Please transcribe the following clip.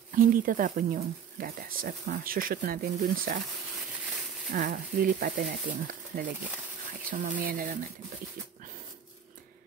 Hindi tatapon yung gatas at ma-shoot natin dun sa lilipatan natin lalagyan. Okay, so mamaya na lang natin ito i-keep.